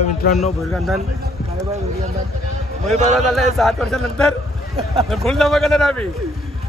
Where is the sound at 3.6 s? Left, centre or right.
Centre.